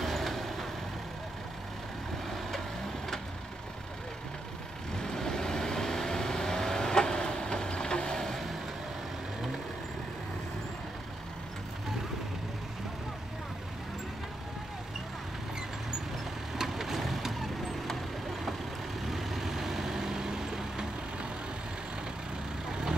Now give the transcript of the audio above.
(no speech)